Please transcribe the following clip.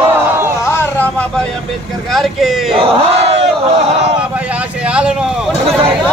జోహార్ రామాబాయి అంబేద్కర్ గారికి, రామాబాయి ఆశయాలను.